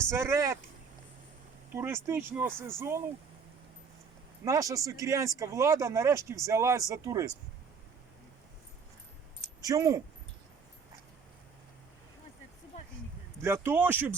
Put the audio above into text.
Серед туристичного сезону наша сокирянська влада нарешті взялась за туризм. Чому? Для того, щоб